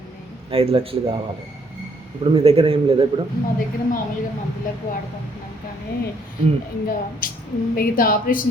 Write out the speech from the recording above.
5 లక్షలు కావాలి. ఇప్పుడు మీ దగ్గర ఏం లేదా ఇప్పుడు? మా దగ్గర మామూలుగా మందులకు వాడుకుంటున్నాం, కానీ ఇంకా మిగతా ఆపరేషన్.